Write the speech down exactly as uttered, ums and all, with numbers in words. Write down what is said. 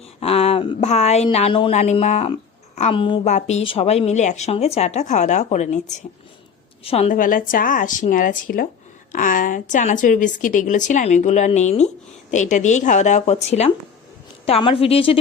ভাই, নানু, নানিমা, আম্মু, বাপি সবাই মিলে একসঙ্গে চাটা খাওয়া দাওয়া করে নিচ্ছে। সন্ধ্যাবেলা চা আর সিঙ্গারা ছিল, আর চানাচুর, বিস্কিট এগুলো ছিল, আমি এগুলো আর নেইনি, তো এটা দিয়েই খাওয়া দাওয়া করছিলাম। তো আমার ভিডিও যদি